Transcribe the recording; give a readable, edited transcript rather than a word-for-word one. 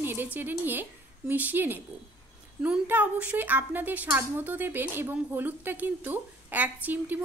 নেড়ে চেড়ে নিয়ে মিশিয়ে নেব। নুনটা অবশ্যই আপনাদের স্বাদ মতো দেবেন এবং হলুদটা কিন্তু এক চিমটি।